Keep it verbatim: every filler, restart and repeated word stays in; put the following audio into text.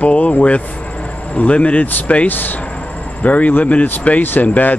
With limited space, very limited space and bad.